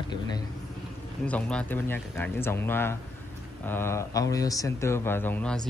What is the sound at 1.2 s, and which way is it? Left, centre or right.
Speech, centre.